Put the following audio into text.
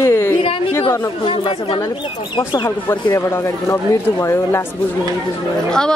के गर्न खोज्नु भएको छ भन्नाले कस्तो खालको प्रक्रियाबाट अगाडि बढ्नु? अब मृत्यु भयो, लास बुझ्नु भयो, बुझ्नु भएन? अब।